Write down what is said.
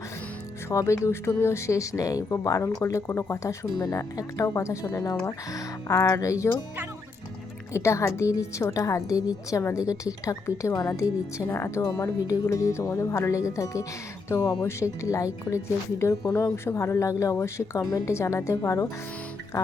সবে দুষ্টুমিও শেষ নেই, ওকে বারণ করলে কোনো কথা শুনবে না, একটাও কথা শোনে না আমার। আর এই যে এটা হাত দিয়ে দিচ্ছে, ওটা হাত দিয়ে দিচ্ছে, আমাদেরকে ঠিকঠাক পিঠে বানাতেই দিচ্ছে না। তো আমার ভিডিওগুলো যদি তোমাদের ভালো লেগে থাকে তো অবশ্যই একটি লাইক করে দিও। ভিডিওর কোনো অংশ ভালো লাগলে অবশ্যই কমেন্টে জানাতে পারো।